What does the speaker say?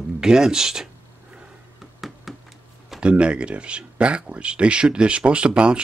Against the negatives, backwards. They're supposed to bounce